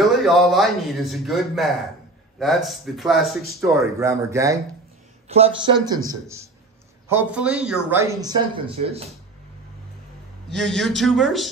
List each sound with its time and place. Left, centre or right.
0.0 s speech: centre
3.6 s speech: centre
10.5 s speech: centre